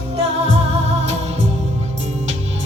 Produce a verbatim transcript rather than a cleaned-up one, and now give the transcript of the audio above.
Так.